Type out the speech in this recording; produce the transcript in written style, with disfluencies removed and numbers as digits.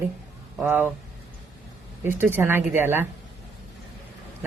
Wow, ಎಷ್ಟು ಚೆನ್ನಾಗಿದೆ ಅಲ್ಲ.